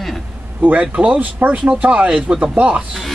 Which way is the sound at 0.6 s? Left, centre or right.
Right.